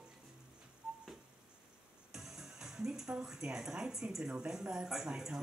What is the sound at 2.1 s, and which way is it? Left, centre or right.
Music, centre.